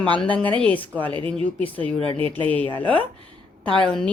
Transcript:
మందంగానే చేసుకోవాలి. నేను చూపిస్తా చూడండి ఎట్లా చేయాలో.